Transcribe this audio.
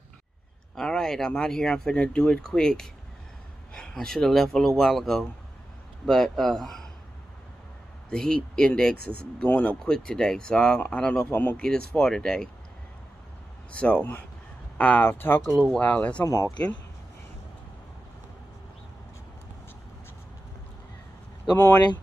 All right, I'm out here. I'm finna do it quick. I should have left a little while ago, but the heat index is going up quick today, so I don't know if I'm gonna get as far today. So I'll talk a little while as I'm walking. Good morning.